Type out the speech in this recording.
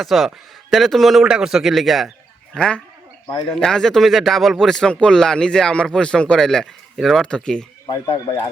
আছো, তাহলে তুমি মনে উল্টা করছো কি লিগা? হ্যাঁ, এখন যে তুমি যে ডাবল পরিশ্রম করলা, নিজে আমার পরিশ্রম করাইলা, এটার অর্থ কি? ভাই থাক ভাই।